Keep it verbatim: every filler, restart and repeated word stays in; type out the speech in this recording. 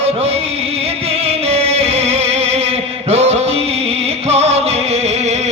প্রতিদিনে প্রতিক্ষণে।